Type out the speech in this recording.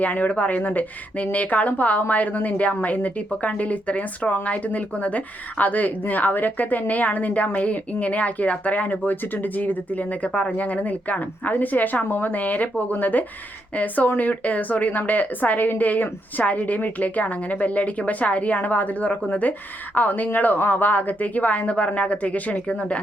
കല്യാണിയോട് പറയുന്നുണ്ട്, നിന്നേക്കാളും പാവമായിരുന്നു നിന്റെ അമ്മ, എന്നിട്ട് ഇപ്പോൾ കണ്ടില്ല ഇത്രയും സ്ട്രോങ് ആയിട്ട് നിൽക്കുന്നത്, അത് അവരൊക്കെ തന്നെയാണ് നിന്റെ അമ്മയെ ഇങ്ങനെ ആക്കിയത്, അത്രയും അനുഭവിച്ചിട്ടുണ്ട് ജീവിതത്തിൽ എന്നൊക്കെ പറഞ്ഞ് അങ്ങനെ നിൽക്കുകയാണ്. അതിനുശേഷം അമ്മൂമ്മ നേരെ പോകുന്നത് നമ്മുടെ സരയുവിന്റെയും ശാരിയുടെയും വീട്ടിലേക്കാണ്. അങ്ങനെ ബെല്ലടിക്കുമ്പോൾ ശാരിയാണ് വാതിൽ തുറക്കുന്നത്. നിങ്ങളോ വാ അകത്തേക്ക് വാ എന്ന് പറഞ്ഞ് അകത്തേക്ക് ക്ഷണിക്കുന്നുണ്ട്.